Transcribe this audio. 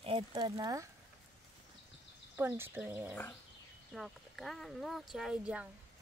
Ето една. Пънчето е малко така, но тя е идеална.